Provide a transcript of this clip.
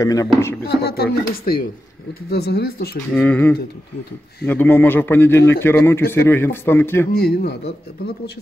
Меня больше беспокоит. Она там не достает. Вот это загрыз, то, что здесь, вот тут, вот тут. Я думал, может, в понедельник тирануть у Сереги в станке. Не, не надо. Она получается.